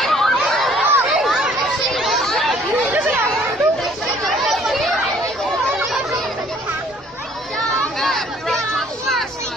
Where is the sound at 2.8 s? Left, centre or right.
Right.